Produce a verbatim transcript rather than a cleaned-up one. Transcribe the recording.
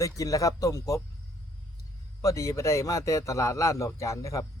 ได้กินแล้วครับต้มกบ พอดีไปได้มาแต่ตลาดล้านดอกจานนะครับ